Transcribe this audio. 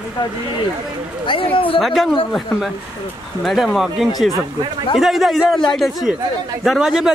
Madam madam walking चाहिए सबको। इधर इधर इधर लाइट अच्छी है, दरवाजे पे।